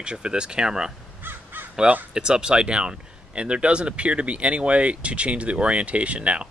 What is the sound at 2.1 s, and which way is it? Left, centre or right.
Speech, centre.